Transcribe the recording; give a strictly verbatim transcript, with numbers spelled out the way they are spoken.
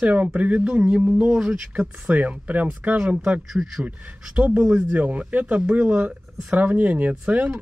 Я вам приведу немножечко цен, прям скажем так, чуть-чуть. Что было сделано? Это было сравнение цен.